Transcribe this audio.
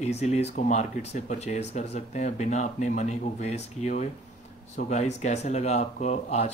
Easily इसको market से purchase कर सकते हैं बिना अपने मनी को वेस्ट किए हुए। सो गाइज़, कैसे लगा आपको आज?